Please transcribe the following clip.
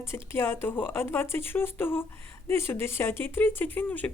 25-го, а 26-го десь о 10:30 він уже.